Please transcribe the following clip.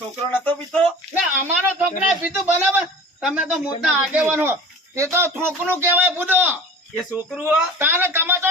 છોકરો નતો પીતો? ને અમારો છોકરા પીધું બરાબર, તમે તો મોટા આગેવાન હો, તે તો છોકરું કહેવાય બુડો. એ છોકરું હો. તાને કમાતો.